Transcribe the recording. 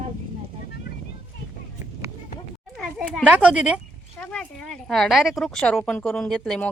दाखव तिथे. हा, डायरेक्ट वृक्षारोपण करून घेतलंय.